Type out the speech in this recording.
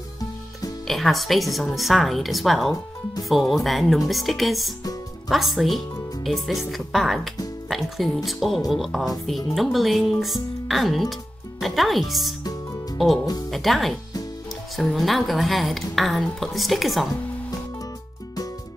It has spaces on the side as well for their number stickers. Lastly is this little bag that includes all of the Numberlings and a dice, or a die. So we will now go ahead and put the stickers on.